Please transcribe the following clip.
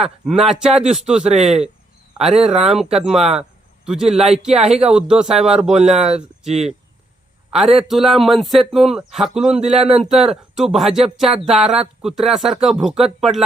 नाचा दिसतोस रे. अरे राम कदमा, तुझी लायकी आहे का उद्धव साहेबावर बोलण्याची? अरे तुला मनसेतून हाकलून दिल्यानंतर तू भाजपच्या दारात कुत्र्यासारखं भुकत पडला.